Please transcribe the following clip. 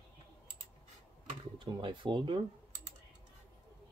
Go to my folder.